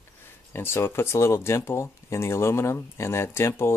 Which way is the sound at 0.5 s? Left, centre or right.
Left.